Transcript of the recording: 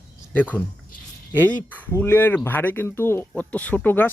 দেখুন এই ফুলের ভারে কিন্তু অত ছোট গাছ।